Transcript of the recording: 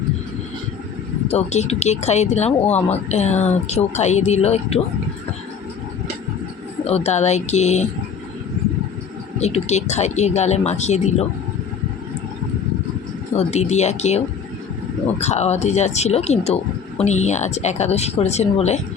তো ওকে একটু কেক খাইয়ে দিলাম, ও আমাকেও খাইয়ে দিল একটু। ও দাদাইকে একটু কেক খাইয়ে গালে মাখিয়ে দিল। ও দিদিয়াকেও ও খাওয়াতে যাচ্ছিলো, কিন্তু উনি আজ একাদশী করেছেন বলে।